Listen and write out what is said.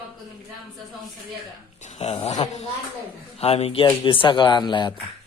आमचा संसार वेगळा. आम्ही गॅस बी सगळा आणलाय आता.